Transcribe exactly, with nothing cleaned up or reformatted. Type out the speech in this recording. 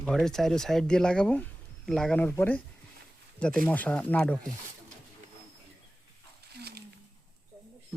ঘরের চারিও সাইড দিয়ে লাগাবো, লাগানোর পরে যাতে মশা না ঢোকে।